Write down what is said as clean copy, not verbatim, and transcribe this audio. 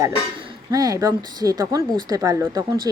গেল। হ্যাঁ, এবং সে তখন বুঝতে পারলো, তখন সে।